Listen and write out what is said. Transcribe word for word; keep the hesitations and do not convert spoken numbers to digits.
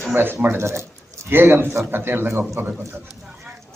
ತುಂಬ ಹೆಸರು ಮಾಡಿದ್ದಾರೆ. ಹೇಗೆ ಅನ್ಸ್ತು ಸರ್ ಕತೆ ಹೇಳಿದಾಗ ಒಪ್ಕೋಬೇಕು ಅಂತ?